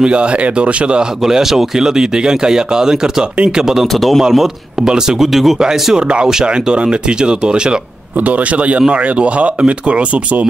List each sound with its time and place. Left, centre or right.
0.0 s speech: right
1.2 s speech: centre
3.8 s speech: centre
4.2 s speech: centre
4.7 s speech: centre
5.3 s speech: centre
5.6 s speech: centre
8.2 s speech: right